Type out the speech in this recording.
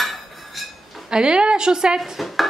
Elle est là la chaussette.